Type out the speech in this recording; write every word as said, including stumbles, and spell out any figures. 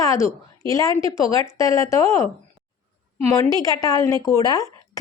కాదు, ఇలాంటి పొగడ్తలతో మొండి ఘటాల్ని కూడా.